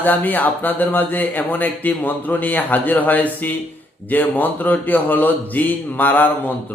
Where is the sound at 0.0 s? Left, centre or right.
Left.